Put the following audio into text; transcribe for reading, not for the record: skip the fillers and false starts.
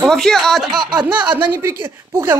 Вообще одна не Пухта.